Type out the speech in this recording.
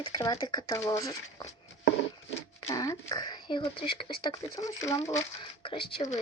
Відкривати каталожок. Так, я його трішки ось так підсуну, щоб вам було краще видно.